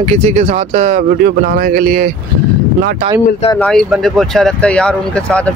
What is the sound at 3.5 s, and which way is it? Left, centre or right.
Speech, centre.